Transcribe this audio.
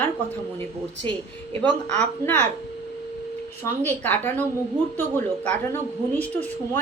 কথা মনে পড়ছে এবং আপনার সঙ্গে কাটানো মুহূর্তগুলো, কাটানো ঘনিষ্ঠ সময়।